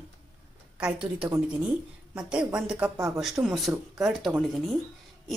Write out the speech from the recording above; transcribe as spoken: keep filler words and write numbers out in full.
ಕಾಯಿ ತುರಿ ತೊಗೊಂಡಿದ್ದೀನಿ ಮತ್ತು ಒಂದು ಕಪ್ ಆಗೋಷ್ಟು ಮೊಸರು ಕರ್ಡ್ ತೊಗೊಂಡಿದ್ದೀನಿ.